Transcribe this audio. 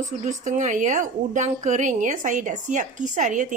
Sudu setengah ya, udang kering ya. Saya dah siap kisar ya.